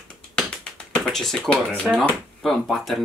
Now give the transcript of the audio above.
Facesse correre, no? Poi è un pattern.